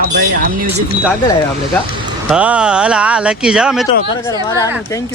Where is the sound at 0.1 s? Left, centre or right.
Right.